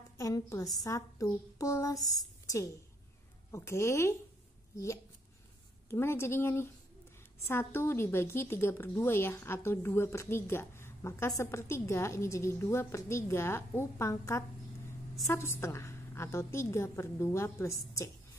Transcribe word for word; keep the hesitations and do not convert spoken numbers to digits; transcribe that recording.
N plus satu plus C. Oke, ya. Gimana jadinya nih? satu dibagi tiga per dua ya, atau dua per tiga. Maka sepertiga ini jadi dua per tiga U pangkat satu setengah atau tiga per dua plus C.